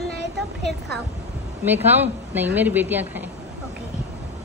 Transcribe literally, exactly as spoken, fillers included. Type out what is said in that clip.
नहीं तो फिर खाओ। मैं खाऊं? नहीं, मेरी बेटियां खाएं। ओके।